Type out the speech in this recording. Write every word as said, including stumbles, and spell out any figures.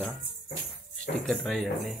Sticker try చేయండి.